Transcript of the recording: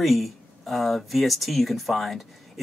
Free VST you can find.